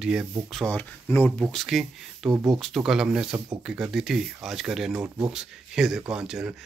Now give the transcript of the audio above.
है बुक्स और नोटबुक्स की। तो बुक्स तो कल हमने सब ओके कर दी थी, आज कर रहे हैं नोटबुक्स। ये देखो आंचल।